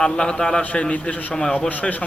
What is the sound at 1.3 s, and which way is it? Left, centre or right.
Speech, left.